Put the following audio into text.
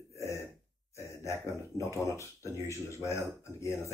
neck on it, nut on it than usual as well. And again, I